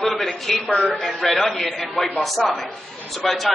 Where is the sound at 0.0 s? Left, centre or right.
Centre.